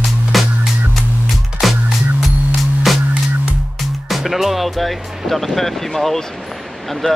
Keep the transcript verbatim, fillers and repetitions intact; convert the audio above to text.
Been a long old day, done a fair few miles, and uh,